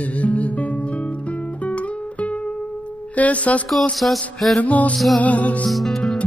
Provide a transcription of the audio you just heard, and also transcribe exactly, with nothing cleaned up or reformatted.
Esas cosas hermosas.